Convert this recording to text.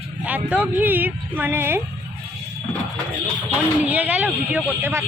এত ভিড়, মানে ফোন নিয়ে গেল, ভিডিও করতে পারছি।